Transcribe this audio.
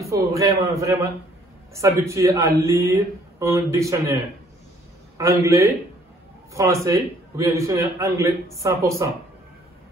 Il faut vraiment, vraiment s'habituer à lire un dictionnaire anglais, français ou bien un dictionnaire anglais 100%.